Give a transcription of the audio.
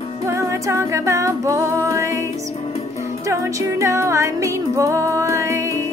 Well, I talk about boys. Don't you know I mean boys?